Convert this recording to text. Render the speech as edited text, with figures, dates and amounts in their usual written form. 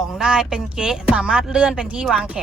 องได้เป็นเก๊ะสามารถเลื่อนเป็นที่วางแขน